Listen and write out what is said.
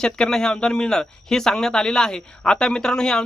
शेतकऱ्यांना हे अनुदान मिळणार हे सांगण्यात आलेलं आहे. आता मित्रांनो, हे